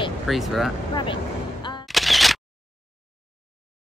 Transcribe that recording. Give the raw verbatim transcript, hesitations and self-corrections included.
Freeze for that. Rabbit. Uh,